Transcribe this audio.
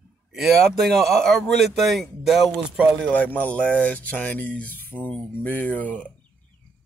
Yeah, I really think that was probably like my last Chinese food meal.